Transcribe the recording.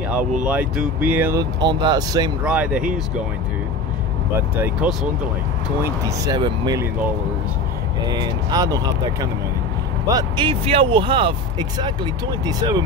I would like to be on that same ride that he's going to, but it costs something like $27 million, and I don't have that kind of money. But if I will have exactly $27